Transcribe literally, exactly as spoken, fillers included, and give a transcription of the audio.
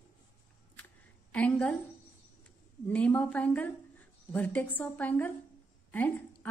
Angle, name of angle, vertex of angle and.